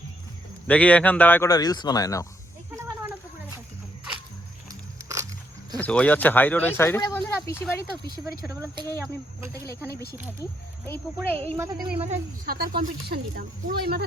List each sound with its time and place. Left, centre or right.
0.7 s speech: centre
4.7 s biting: centre
5.7 s speech: centre
9.9 s speech: left
10.4 s speech: centre
11.5 s a woman's voice: centre
12.5 s speech: right